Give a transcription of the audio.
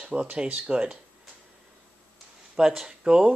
will taste good. But go